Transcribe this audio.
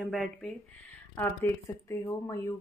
Bed पे, आप देख सकते हो मयूख।